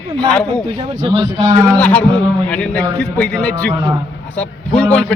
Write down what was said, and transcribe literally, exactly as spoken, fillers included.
हरवू, किरणला हरवू आणि नक्कीच पहिली मॅच जिंकू असा फुल कॉन्फिडन्स.